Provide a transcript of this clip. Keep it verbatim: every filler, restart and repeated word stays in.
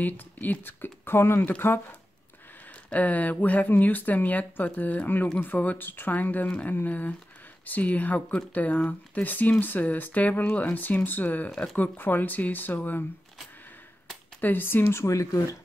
Eat, eat corn on the cob. Uh, we haven't used them yet, but uh, I'm looking forward to trying them and uh, see how good they are. They seems uh, stable and seems uh, a good quality, so um, they seems really good.